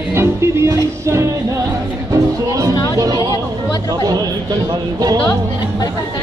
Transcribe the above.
Y bien serena, Una hora y media con cuatro parejas. Dos de las parejas están.